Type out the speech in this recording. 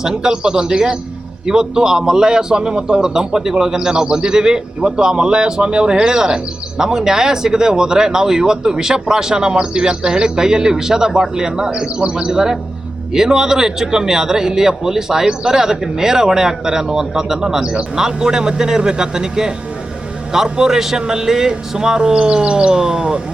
ಸಂಕಲ್ಪದೊಂದಿಗೆ ಇವತ್ತು ಆ ಮಲ್ಲಯ್ಯ ಸ್ವಾಮಿ ಮತ್ತು ಅವರ ದಂಪತಿಗಳಿಗೆಂದೇ ನಾವು ಬಂದಿದ್ದೀವಿ. ಇವತ್ತು ಆ ಮಲ್ಲಯ್ಯ ಸ್ವಾಮಿ ಅವರು ಹೇಳಿದ್ದಾರೆ, ನಮಗೆ ನ್ಯಾಯ ಸಿಗದೆ ಹೋದರೆ ನಾವು ಇವತ್ತು ವಿಷಪ್ರಾಶನ ಮಾಡ್ತೀವಿ ಅಂತ ಹೇಳಿ ಕೈಯಲ್ಲಿ ವಿಷದ ಬಾಟ್ಲಿಯನ್ನು ಇಟ್ಕೊಂಡು ಬಂದಿದ್ದಾರೆ. ಏನೂ ಆದರೂ ಹೆಚ್ಚು ಕಮ್ಮಿ ಆದರೆ ಇಲ್ಲಿಯ ಪೊಲೀಸ್ ಆಯುಕ್ತರೇ ಅದಕ್ಕೆ ನೇರ ಹೊಣೆ ಆಗ್ತಾರೆ ಅನ್ನುವಂಥದ್ದನ್ನು ನಾನು ಹೇಳ್ತೀನಿ. ನಾಲ್ಕು ಗೋಡೆ ಮಧ್ಯೆನೇ ಇರಬೇಕಾ ತನಿಖೆ? ಕಾರ್ಪೊರೇಷನ್ನಲ್ಲಿ ಸುಮಾರು